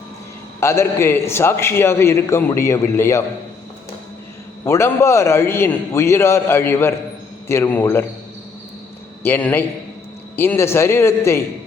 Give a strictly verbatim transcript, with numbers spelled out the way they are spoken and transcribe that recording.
அதற்கு சாட்சியாக இருக்க முடியவில்லையா? உடம்பார் அழியின் உயிரார் அழிவர் திருமூலர். என்னை, இந்த சரீரத்தை.